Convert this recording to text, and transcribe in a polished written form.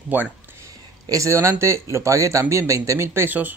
Bueno, ese donante lo pagué también 20.000 pesos.